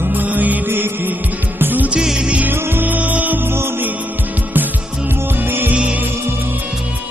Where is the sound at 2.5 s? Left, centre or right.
Right.